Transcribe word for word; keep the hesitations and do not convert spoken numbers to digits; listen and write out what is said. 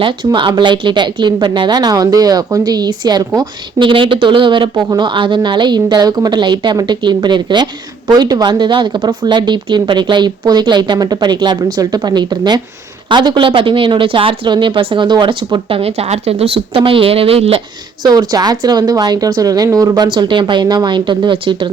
சும்மா லைட் லைட்டாக க்ளீன் பண்ணால் தான் நான் வந்து கொஞ்சம் ஈஸியாக இருக்கும். இன்றைக்கி நைட்டு தொழுகை வேறு போகணும். அதனால இந்த அளவுக்கு மட்டும் லைட்டாக மட்டும் க்ளீன் பண்ணியிருக்கிறேன். போயிட்டு வந்து தான் அதுக்கப்புறம் ஃபுல்லாக டீப் க்ளீன் பண்ணிக்கலாம், இப்போதைக்கு லைட்டாக மட்டும் பண்ணிக்கலாம் அப்படின்னு சொல்லிட்டு பண்ணிக்கிட்டு இருந்தேன். அதுக்குள்ளே பார்த்தீங்கன்னா என்னோடய சார்ஜர் வந்து என் பசங்க வந்து உடச்சி போட்டாங்க. சார்ஜர் வந்து சுத்தமாக ஏறவே இல்லை. ஸோ ஒரு சார்ஜரை வந்து வாங்கிட்டு வர சொல்லியிருந்தேன், நூறுரூபான்னு சொல்லிட்டு என் பையன் தான் வாங்கிட்டு வந்து வச்சுக்கிட்டு இருந்தான்.